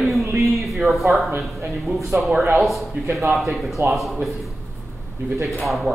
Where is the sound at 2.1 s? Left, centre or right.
Right.